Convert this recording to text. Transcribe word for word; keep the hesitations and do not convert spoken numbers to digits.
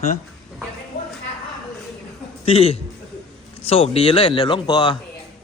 ฮะ ที่ โชคดีเลยแหล้วหลวงพ่อ